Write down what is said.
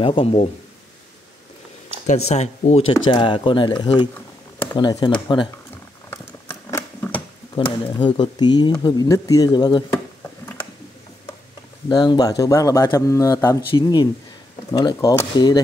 Méo vào mồm. Kansai. Ô chà chà, con này lại hơi, con này xem nào, con này. Con này lại hơi có tí, hơi bị nứt tí đây rồi bác ơi. Đang bảo cho bác là 389.000. Nó lại có cái đây.